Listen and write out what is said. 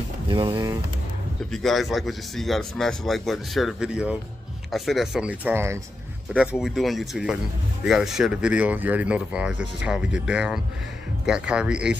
You know what I mean? If you guys like what you see, you gotta smash the like button, share the video. I say that so many times, but that's what we do on YouTube. You gotta share the video. You already know the vibes. This is how we get down. Got Kyrie 8.